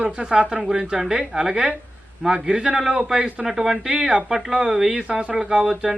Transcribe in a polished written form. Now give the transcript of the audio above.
వృక్ష శాస్త్రం గురించి అండి. అలాగే మా గిరిజనులు ఉపయోగిస్తున్నటువంటి అప్పట్లో 1000 సంవత్సరాలు కావచ్చు.